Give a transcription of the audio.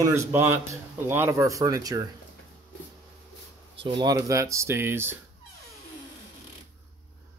Owners bought a lot of our furniture, so a lot of that stays.